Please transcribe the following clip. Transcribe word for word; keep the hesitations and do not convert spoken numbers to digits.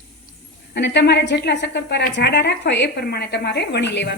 અને તમારે જેટલા શક્કરપારા જાડા રાખવા એ પ્રમાણે તમારે વણી લેવાનું.